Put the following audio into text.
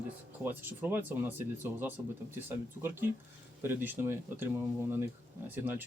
Десь ховатися, шифруватися. У нас є для цього засоби, там ті самі цукорки. Періодично ми отримуємо на них сигнальчики.